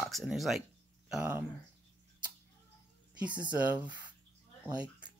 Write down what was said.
And there's like pieces of like